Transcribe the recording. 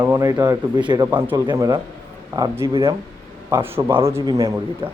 মনে হয় এটা একটু বেশি, এটা পাঞ্চহোল camera, 8 GB RAM, 512 GB memory এটা।